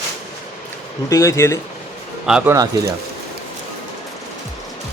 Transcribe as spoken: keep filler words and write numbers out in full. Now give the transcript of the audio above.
તૂટી ગઈ થેલી? આપો ના થેલી આપો.